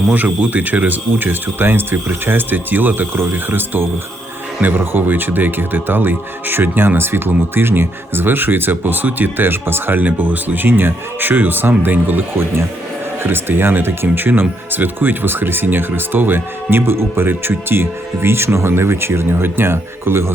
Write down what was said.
Може бути через участь у таїнстві причастя тіла та крові Христових. Не враховуючи деяких деталей, щодня на світлому тижні звершується по суті теж пасхальне богослужіння, що й у сам день Великодня. Християни таким чином святкують Воскресіння Христове ніби у передчутті вічного невечірнього дня, коли